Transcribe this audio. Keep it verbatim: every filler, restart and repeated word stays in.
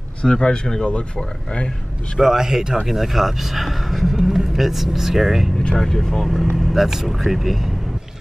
So they're probably just gonna go look for it, right? Just Bro, I hate talking to the cops. It's scary. They track your phone, bro. That's so creepy.